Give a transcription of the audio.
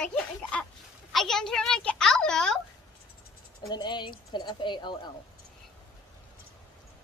I can turn like L. And then A, then F-A-L-L.